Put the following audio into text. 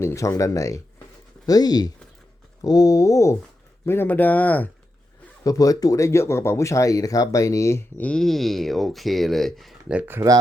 1 ช่องด้านใน เฮ้ย โอ้ไม่ธรรมดา เผลอๆจุได้เยอะกว่ากระเป๋าผู้ชายอีกนะครับ ใบนี้ นี่โอเคเลยนะครับ